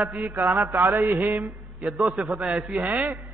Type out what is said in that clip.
कानत अलैहिम, ये दो सिफतें ऐसी हैं।